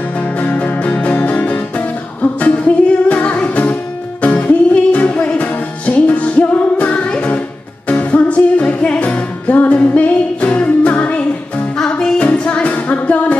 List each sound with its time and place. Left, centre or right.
0.2 s music: left